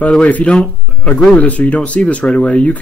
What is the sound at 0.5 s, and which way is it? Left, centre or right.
Speech, centre.